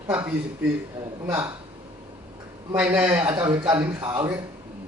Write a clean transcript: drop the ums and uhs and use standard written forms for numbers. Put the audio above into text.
5 ปี10 ปีข้างหน้า ไม่แน่อาจจะเอาเหตุการณ์หินขาวเนี่ย